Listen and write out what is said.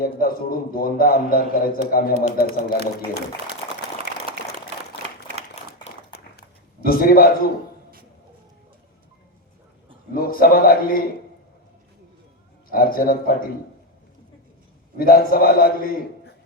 एकदा सोडून दोनदा आमदार करायचं काम या मतदारसंघानं केलं. दुसरी बाजू, लोकसभा लागली, अर्चना पाटील, विधानसभा लागली.